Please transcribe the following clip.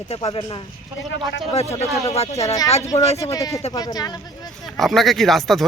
খেতে পাবে না, বা ছোটো ছোটো বাচ্চারা কাজ করে এসে মধ্যে খেতে পাবে না। আপনাকে কি রাস্তা ধরে?